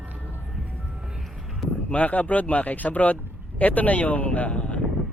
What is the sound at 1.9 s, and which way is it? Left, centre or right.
Speech, left.